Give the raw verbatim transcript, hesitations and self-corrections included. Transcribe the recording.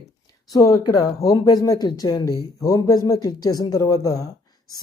So ఇక్కడ home page మీద click చేయండి. హోమ్ పేజ్ మీద క్లిక్ చేసిన తర్వాత.